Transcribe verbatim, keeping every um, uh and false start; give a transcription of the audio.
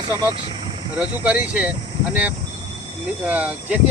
સમક્ષ રજૂ કરી છે અને અ, જેથી.